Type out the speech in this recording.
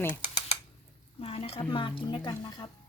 นี่ มานะครับ มากินด้วยกันนะครับ